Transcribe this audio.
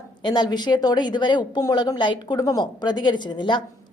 എന്നാൽ വിഷയത്തോട് ഇതുവരെ ഉപ്പും മുളകും ലൈറ്റ് കുടുംബമോ പ്രതികരിച്ചിരുന്നില്ല.